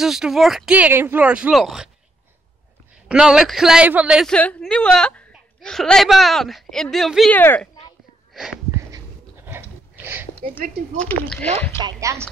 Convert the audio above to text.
Zoals de vorige keer in Floor's vlog. Nou, leuk glijden van deze nieuwe glijbaan in deel 4. Dit wordt de volgende vlog. Kijk, daar is